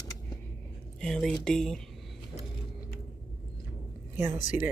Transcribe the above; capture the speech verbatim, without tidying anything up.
L E D. Y'all see that?